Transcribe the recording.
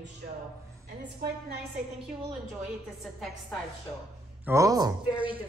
Show. And it's quite nice. I think you will enjoy it. It's a textile show. Oh. It's very